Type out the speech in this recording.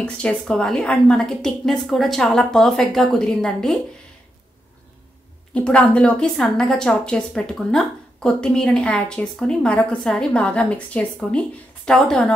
Mix చేసుకోవాలి. And మనకి thickness కూడా చాలా పర్ఫెక్ట్గా కుదిరిందండి. ఇప్పుడు అందులోకి సన్నగా చాప్ చేసి పెట్టుకున్న కొత్తిమీరని యాడ్ చేసుకుని మరొకసారి బాగా మిక్స్ చేసుకొని స్టవ్ టర్న్